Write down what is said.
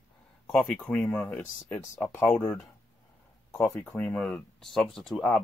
Coffee creamer. It's a powdered coffee creamer substitute.